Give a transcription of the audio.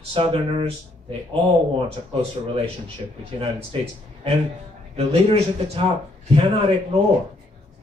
Southerners, they all want a closer relationship with the United States. And the leaders at the top cannot ignore.